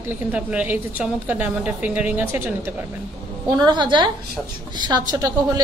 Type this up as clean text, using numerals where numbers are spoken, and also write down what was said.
কিন্তু আপনারা এই যে চমৎকার ডায়মন্ডের ফিঙ্গারিং আছে এটা নিতে পারবেন। 15,700 টাকা হলে।